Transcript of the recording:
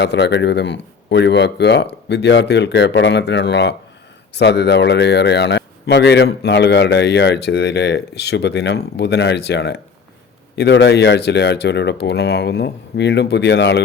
യാത്ര കഴിവതും ഒഴിവാക്കുക. വിദ്യാർത്ഥികൾക്ക് പഠനത്തിനുള്ള സാധ്യത വളരെയേറെയാണ്. മകയിരം നാളുകാരുടെ ഈ ആഴ്ചയിലെ ശുഭദിനം ബുധനാഴ്ചയാണ്. ഇതോടെ ഈ ആഴ്ചയിലെ ആഴ്ചകളിലൂടെ പൂർണ്ണമാകുന്നു. വീണ്ടും പുതിയ നാളുകൾ.